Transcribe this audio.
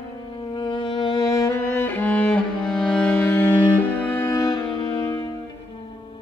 (no speech)